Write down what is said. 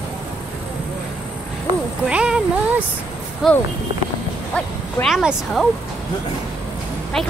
Ooh, Grandma's home. What? Grandma's home? Like